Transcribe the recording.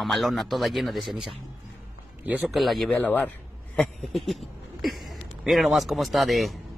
Mamalona, toda llena de ceniza. Y eso que la llevé a lavar. Miren nomás cómo está de.